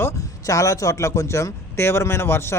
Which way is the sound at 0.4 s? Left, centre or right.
Left.